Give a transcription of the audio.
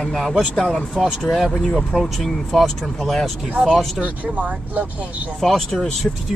Westbound on Foster Avenue, approaching Foster and Pulaski. Foster is 52